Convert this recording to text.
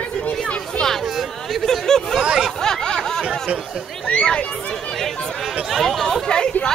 Five. Right. Oh, okay.